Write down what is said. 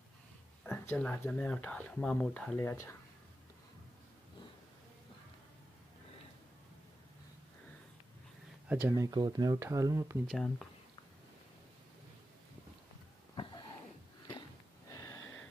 चल आजा, मैं उठा लूँ, मामू उठा ले, आजा। आजा, मैं गोद में उठा लूँ अपनी जान को।